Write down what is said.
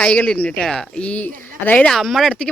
കൈകളുണ്ട് കേട്ടോ. ഈ അതായത് അമ്മയുടെ അടുത്തേക്ക്.